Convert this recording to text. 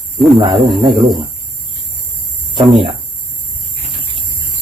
งุ้มหน้าลงในกระโหลกน่ะ ส่ำนี้ล่ะ